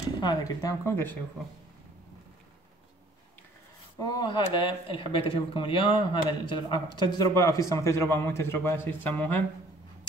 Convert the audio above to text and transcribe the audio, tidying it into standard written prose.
هذا قدامكم تشوفوا. وهذا اللي حبيت اشوفكم اليوم، هذا التجربة أو شو يسموها، تجربة مو تجربة، شو يسموها.